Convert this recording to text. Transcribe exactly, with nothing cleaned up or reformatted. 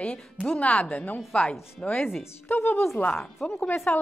Aí do nada, não faz, não existe. Então vamos lá, vamos começar.